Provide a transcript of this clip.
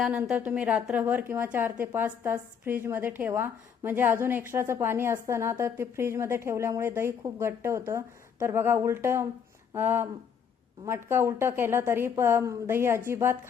त्यानंतर तुम्ही रात्रभर किंवा 4 ते 5 तास फ्रीजमध्ये ठेवा. म्हणजे अजून एक्स्ट्राचं पाणी असतं ना, तर ते फ्रीजमध्ये ठेवल्यामुळे दही खूप घट्ट होतं. तर बघा, उलटं मटका उलटं केलं तरी दही अजिबात.